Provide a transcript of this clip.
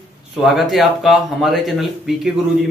स्वागत है आपका हमारे चैनल पीके गुरुजी।